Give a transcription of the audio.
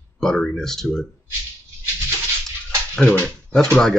butteriness to it. Anyway, that's what I got.